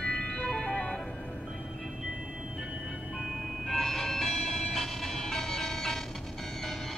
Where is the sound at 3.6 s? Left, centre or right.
Centre.